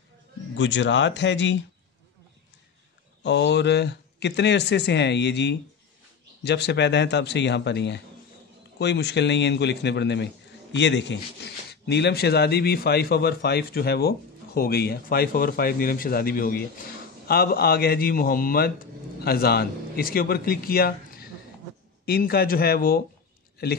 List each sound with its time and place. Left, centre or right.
0.6 s speech: left
3.3 s a man's voice: left